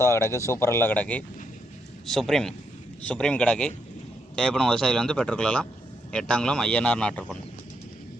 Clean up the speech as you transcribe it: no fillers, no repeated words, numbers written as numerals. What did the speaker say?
கிடக்கு, சூப்பரெல்லாம் கிடக்கு, சுப்ரீம் கிடக்கு. தேவைப்படும் விவசாயிகள் வந்து பெற்றுக்கொள்ளலாம். எட்டாங்குளம் ஐயனார் நாற்று பண்ணை.